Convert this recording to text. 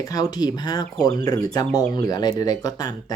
เข้าทีม 5 คนหรือจะมงหรืออะไรใดๆก็ตามแต่